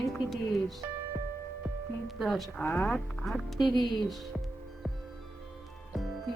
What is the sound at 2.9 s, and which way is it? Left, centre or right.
Speech, centre.